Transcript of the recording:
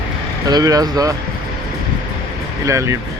Ya da biraz daha ilerleyeyim.